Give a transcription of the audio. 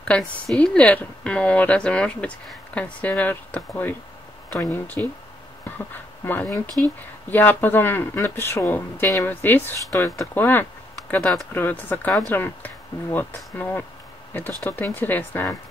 Консилер, но разве может быть консилер такой тоненький, маленький? Я потом напишу где-нибудь здесь, что это такое, когда открою это за кадром. Вот, но это что-то интересное.